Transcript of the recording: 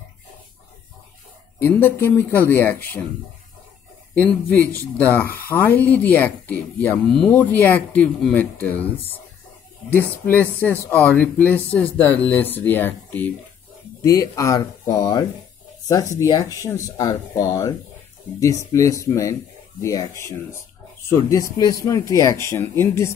In the chemical reaction in which the highly reactive या more reactive metals displaces or replaces the less reactive, they are called, such reactions are called displacement reactions. So displacement reaction, in this